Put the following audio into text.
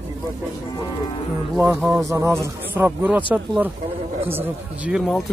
Бул агабыздан азыр сурап көрүп атышат булар кызыгып, 26.